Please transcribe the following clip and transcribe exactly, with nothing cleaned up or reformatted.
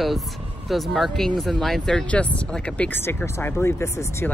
Those, those markings and lines, they're just like a big sticker. So I believe this is too.